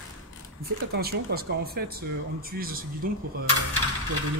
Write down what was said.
Vous faites attention parce qu'en fait, on utilise ce guidon pour donner